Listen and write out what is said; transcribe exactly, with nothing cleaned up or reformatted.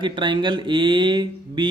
कि triangle A B.